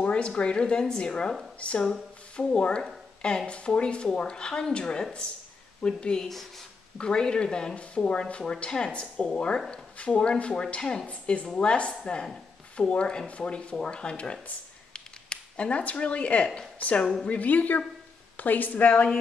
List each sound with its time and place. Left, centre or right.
0.0 s speech: left
14.9 s a sound: left
16.8 s a woman's voice: left